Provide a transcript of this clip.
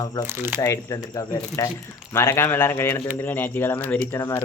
மாப்பிள்ள புதுசாக எடுத்துட்டு வந்திருக்கா பேர்கிட்ட. மறக்காமல் எல்லாரும் கல்யாணத்துக்கு வந்துருங்க. ஞாயிற்றுக்கிழமை வெறித்தனமாக.